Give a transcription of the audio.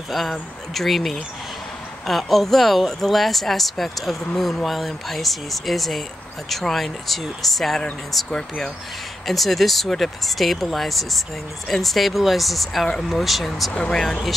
Dreamy. Although the last aspect of the moon while in Pisces is a trine to Saturn in Scorpio. And so this sort of stabilizes things and stabilizes our emotions around issues.